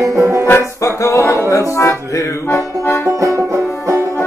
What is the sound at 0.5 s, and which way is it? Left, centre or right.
Music, left.